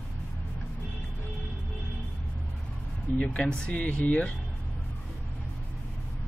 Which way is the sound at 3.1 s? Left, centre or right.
Left.